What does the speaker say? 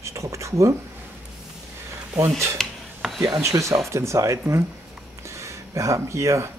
Struktur und die Anschlüsse auf den Seiten. Wir haben hier